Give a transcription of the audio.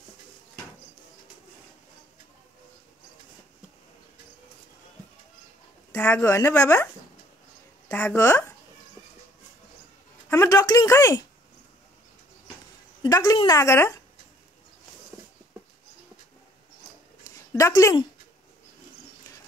धागो होइन बाबा, धागो। हाम्रो डक्लिङ खै? डक्लिङ नागर, डक्लिङ।